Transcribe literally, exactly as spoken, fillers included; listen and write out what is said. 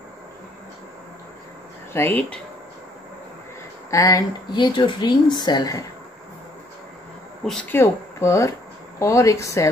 Right. And ये जो ring cell है उसके ऊपर और एक सेल।